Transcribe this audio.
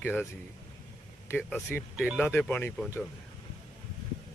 کہیا سی کہ اسیں ٹیلاں تے پانی پہنچاؤندے ہاں۔